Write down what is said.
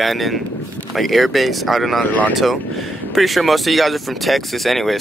Abandoned like airbase out in Adelanto. Pretty sure most of you guys are from Texas anyway,